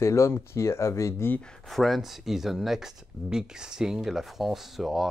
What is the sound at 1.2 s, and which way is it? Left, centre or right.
Speech, left.